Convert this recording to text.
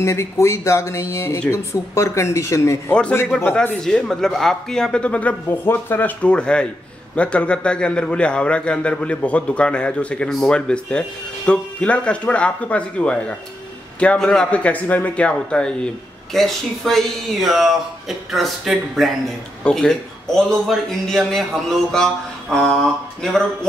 में भी कोई दाग नहीं है, एकदम सुपर कंडीशन में। और सर एक बार बता दीजिए, मतलब आपके यहाँ पे तो मतलब बहुत सारा स्टोर है ही, मैं कलकत्ता के अंदर बोलिए, हावड़ा के अंदर बोलिए, बहुत दुकान है जो second hand mobile बेचते हैं। तो फिलहाल कस्टमर आपके पास ही क्यों आएगा? क्या मतलब आपके कैशीफाई में क्या होता है ये? कैशीफाई एक ट्रस्टेड ब्रांड है। Okay. All over India में हम लोगों का नेवर।